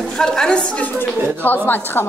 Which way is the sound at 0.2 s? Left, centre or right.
Centre.